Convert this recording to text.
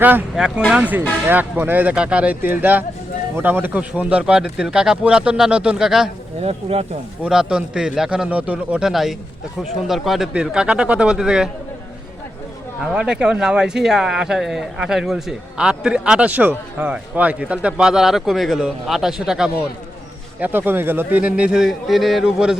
এক মন আনছি। এক মন। এই যে কাকার এই তিলটা মোটামুটি খুব সুন্দর কয়েকটি তিল। কাকা পুরাতন না নতুন কাকা? এটা পুরাতন। পুরাতন তিল, এখনো নতুন ওঠে নাই। তো খুব সুন্দর কয়টা তিল। কাকাটা কত বলতেছে? আমারটা কেমন নামাইছি 28 বলছি। 2800? হয়। কয় কি, তাহলে তো বাজার আরো কমে গেল, 2800 টাকা মন, এত কমে গেল। তিনের নিচে, তিনের উপরে।